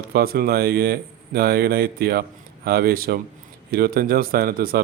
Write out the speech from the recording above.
ഫാസിൽ നായകനായെത്തിയ ആവേശം. 25-ാം സ്ഥാനത്ത്.